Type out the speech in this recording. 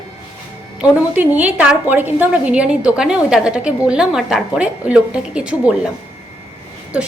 অনুমতি নিয়েই তারপরে কিন্তু আমরা বিরিয়ানির দোকানে ওই দাদাটাকে বললাম, আর তারপরে ওই লোকটাকে কিছু বললাম। তো।